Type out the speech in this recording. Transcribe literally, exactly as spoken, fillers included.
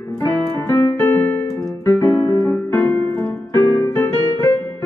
(no speech)